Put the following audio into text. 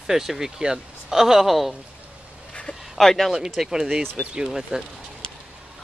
Fish if you can. Oh. All right, now let me take one of these with you with it.